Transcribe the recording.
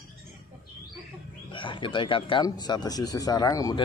Nah, kita ikatkan satu sisi sarang, kemudian.